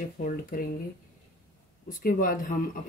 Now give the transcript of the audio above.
Fold करेंगे। उसके बाद हम।